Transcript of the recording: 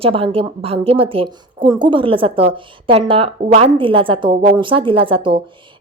भांगेमध्ये कुंकू भरलं जातं, त्यांना वाण दिला जातो, वंसा दिला जातो.